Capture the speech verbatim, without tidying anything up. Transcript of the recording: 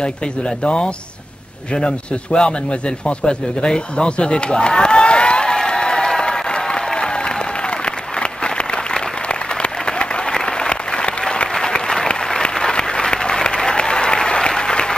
Directrice de la danse, je nomme ce soir Mademoiselle Françoise Legret, danseuse étoile.